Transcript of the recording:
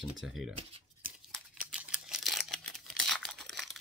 Tejeda.